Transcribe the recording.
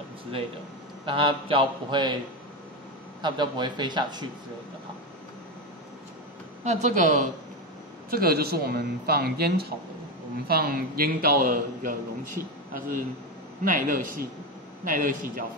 之类的，让它比较不会飞下去之类的哈。那这个就是我们放烟草的，我们放烟膏的一个容器，它是耐热矽胶。